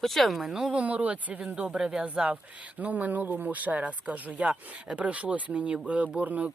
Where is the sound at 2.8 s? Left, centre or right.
Right.